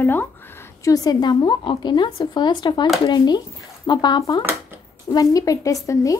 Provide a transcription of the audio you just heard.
చూసేద్దాము, ఓకేనా? So first of all చూడండి, మా పాప ఇవన్నీ పెట్టేస్తుంది.